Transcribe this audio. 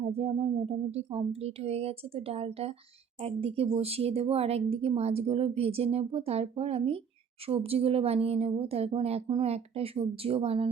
ভাজা আমার মোটামুটি কমপ্লিট হয়ে গেছে। তো ডালটা একদিকে বসিয়ে দেবো আর একদিকে মাছগুলো ভেজে নেব। তারপর আমি সবজিগুলো বানিয়ে নেব। তার কারণ এখনও একটা সবজিও বানানো।